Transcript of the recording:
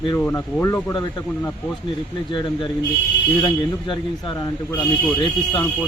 మీరు నాకు హోల్డ్లో కూడా పెట్టకుండా నా పోస్ట్ని రిప్లేస్ చేయడం జరిగింది. ఈ విధంగా ఎందుకు జరిగింది సార్ అని అంటే కూడా మీకు రేపిస్తాను పోస్ట్.